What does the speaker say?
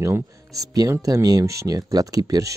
Spięte mięśnie klatki piersiowej.